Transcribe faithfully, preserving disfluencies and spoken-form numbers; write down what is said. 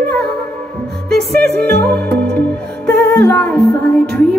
Now, this is not the life I dream.